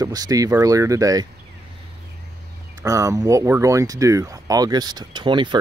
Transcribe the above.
It with Steve earlier today. What we're going to do, August 21st.